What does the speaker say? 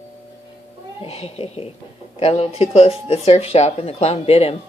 Got a little too close to the surf shop and the clown bit him.